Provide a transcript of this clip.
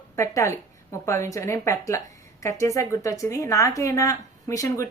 పెట్టాలి 30 ఇంచు. నేను పెట్టలా, కట్ చేసాక గుర్తొచ్చింది. నాకైనా మిషన్.